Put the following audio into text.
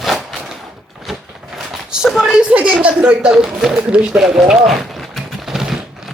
23개인가 들어있다고 그분이 그러시더라고요.